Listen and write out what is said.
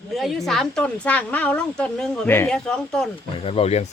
เหลืออยู่สามต้นสร้างมาเอาลงต้นหนึ่งก็เหลือสองต้น หมายกันเว้าเลี้ยง